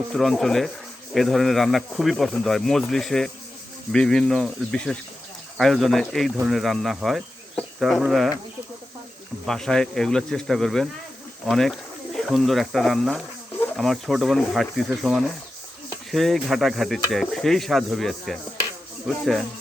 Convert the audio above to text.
উত্তর অঞ্চলে এ ধরনের রান্না খুবই পছন্দ হয়। মজলিসে বিভিন্ন বিশেষ আয়োজনে এই ধরনের রান্না হয়। তা আপনারা বাসায় এগুলো চেষ্টা করবেন, অনেক সুন্দর একটা রান্না। আমার ছোট বোন ঘাটতিছে সমানে, সেই ঘাটা ঘাটিচ্ছে, সেই স্বাদ হবে আজকে, বুঝছেন?